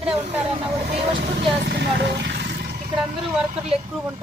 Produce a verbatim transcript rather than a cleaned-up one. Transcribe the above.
ఇక్కడే ఉంటారన్న వాడు బీభత్సం చేస్తున్నాడు. ఇక్కడ అందరూ వర్కర్లు ఎక్కువ ఉంటారు.